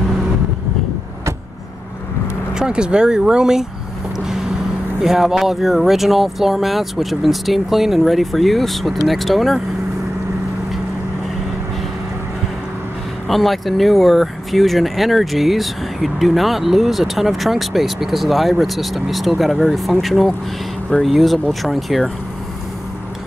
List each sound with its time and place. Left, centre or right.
2.5 s speech: centre
5.0 s speech: centre
13.3 s speech: centre